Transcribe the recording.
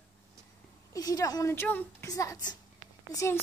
If you don't want to jump, because that's the same.